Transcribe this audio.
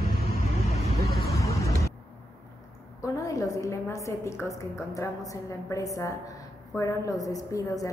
Uno de los dilemas éticos que encontramos en la empresa fueron los despidos de